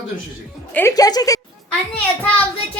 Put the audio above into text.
Dönüşecek. Elif gerçekten Anne yatağı.